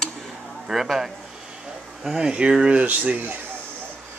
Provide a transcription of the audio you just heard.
Be right back. Alright, here is the